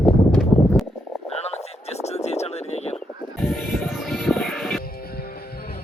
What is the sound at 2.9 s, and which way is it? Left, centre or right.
Music, centre.